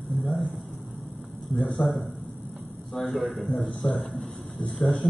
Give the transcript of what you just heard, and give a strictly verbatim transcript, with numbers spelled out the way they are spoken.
Anybody? Do we have a second? Second. We have a second. Discussion?